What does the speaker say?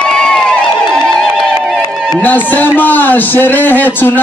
Nasema sherehe tuna.